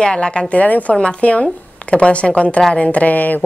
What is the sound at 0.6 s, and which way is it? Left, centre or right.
Speech, left.